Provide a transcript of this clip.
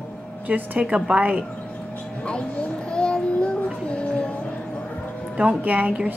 Just take a bite. Don't gag yourself.